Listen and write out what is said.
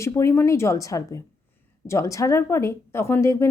পরিমাণেই জল ছাড়বে। জল ছাড়ার পরে তখন দেখবেন।